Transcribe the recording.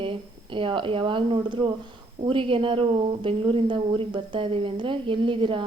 ಯಾವಾಗ ನೋಡಿದ್ರೂ ಊರಿಗೇನಾದ್ರು ಬೆಂಗಳೂರಿಂದ ಊರಿಗೆ ಬರ್ತಾ ಇದ್ದೀವಿ ಅಂದರೆ ಎಲ್ಲಿದ್ದೀರಾ?